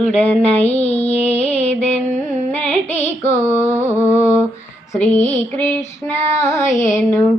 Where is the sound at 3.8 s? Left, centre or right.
Centre.